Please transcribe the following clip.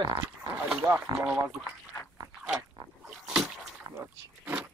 Ajde, udahni malo vazduha. Ajde. Doći.